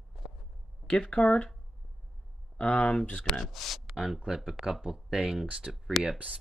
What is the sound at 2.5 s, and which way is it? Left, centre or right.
Speech, left.